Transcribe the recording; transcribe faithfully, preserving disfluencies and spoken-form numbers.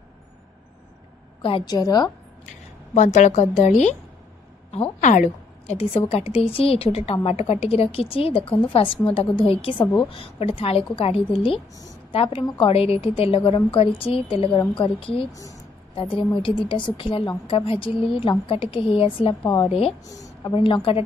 ଗାଜର, ବନ୍ତଳ କଦଳୀ ଆଉ ଆଳୁ, ଏତିକି ସବୁ କାଟି ଦେଇଛି। ଏଠି ଗୋଟେ ଟମାଟୋ କାଟିକି ରଖିଛି। ଦେଖନ୍ତୁ, ଫାଷ୍ଟ ମୁଁ ତାକୁ ଧୋଇକି ସବୁ ଗୋଟେ ଥାଳିକୁ କାଢ଼ିଦେଲି। ତାପରେ ମୁଁ କଡ଼େଇରେ ଏଠି ତେଲ ଗରମ କରିଛି। ତେଲ ଗରମ କରିକି ତା ଦେହରେ ମୁଁ ଏଠି ଦୁଇଟା ଶୁଖିଲା ଲଙ୍କା ଭାଜିଲି। ଲଙ୍କା ଟିକେ ହେଇ ଆସିଲା ପରେ ଆପଣ ଲଙ୍କାଟା।